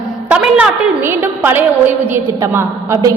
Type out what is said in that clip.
தமிழ்நாட்டில் மீண்டும் பழைய ஓய்வூதிய திட்டமா?